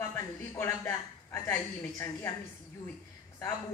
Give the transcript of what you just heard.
Hapa niliko labda hata hii imechangia, mimi sijui, kwa sababu.